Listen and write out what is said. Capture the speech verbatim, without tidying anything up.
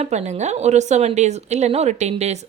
பண்ணுங்கள், ஒரு seven days இல்லைன்னா ஒரு டென் டேஸ்.